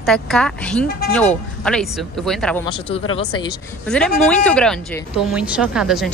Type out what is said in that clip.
É carrinho. Olha isso, eu vou entrar, vou mostrar tudo pra vocês. Mas ele é muito grande. Tô muito chocada, gente.